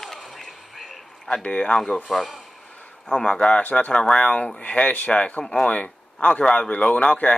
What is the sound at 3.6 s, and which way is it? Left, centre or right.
Speech, left.